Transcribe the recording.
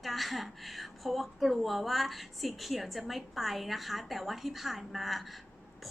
กล้า เพราะว่ากลัวว่าสีเขียวจะไม่ไปนะคะ แต่ว่าที่ผ่านมา